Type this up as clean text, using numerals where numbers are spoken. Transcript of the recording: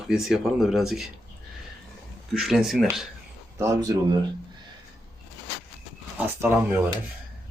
Takviyesi yapalım da birazcık güçlensinler. Daha güzel oluyor. Hastalanmıyorlar hem.